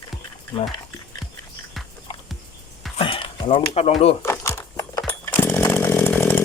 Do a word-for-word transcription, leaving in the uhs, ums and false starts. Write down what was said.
มา ลองดูครับลองดู